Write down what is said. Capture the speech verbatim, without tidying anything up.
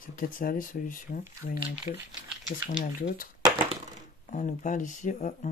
C'est peut-être ça les solutions. Voyons un peu. Qu'est-ce qu'on a d'autre? On nous parle ici, oh,